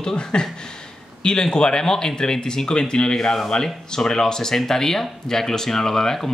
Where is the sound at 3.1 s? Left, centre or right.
Centre.